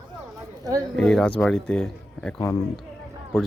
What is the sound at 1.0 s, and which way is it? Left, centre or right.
Speech, centre.